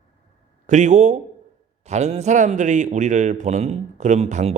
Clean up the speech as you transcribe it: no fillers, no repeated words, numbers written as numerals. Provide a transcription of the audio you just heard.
그리고 다른 사람들이 우리를 보는 그런 방법.